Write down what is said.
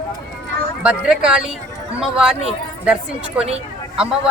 భద్రకాళి అమ్మవారిని దర్శించుకొని అమ్మవారి.